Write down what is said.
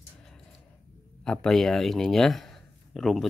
apa ya ininya, rumput.